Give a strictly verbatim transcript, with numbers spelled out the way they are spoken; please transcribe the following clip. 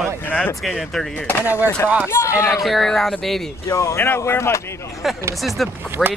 And I haven't skated in thirty years. And I wear Crocs, and I carry around a baby. Yo, and I wear my baby. This is the greatest.